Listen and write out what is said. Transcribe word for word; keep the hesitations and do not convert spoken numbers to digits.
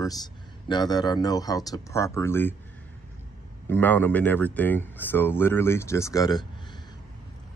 Now that I know how to properly mount them and everything. So literally just gotta